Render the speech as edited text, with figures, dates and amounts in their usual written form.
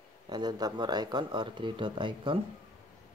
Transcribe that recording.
And then tap more icon or three dot icon.